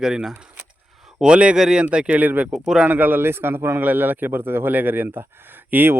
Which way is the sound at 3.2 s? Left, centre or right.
Right.